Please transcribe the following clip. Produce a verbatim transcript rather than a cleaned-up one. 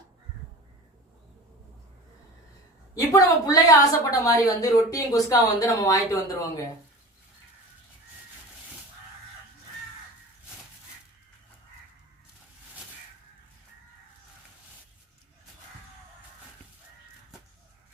இப்போ நம்ம பிள்ளைய ஆசைப்பட்ட மாதிரி வந்து ரொட்டியும் குஸ்கா வந்து நம்ம வாங்கிட்டு வந்துருவோங்க.